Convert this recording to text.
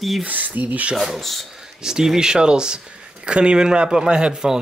Stevie Shuttles. Stevie Shuttles. Couldn't even wrap up my headphones.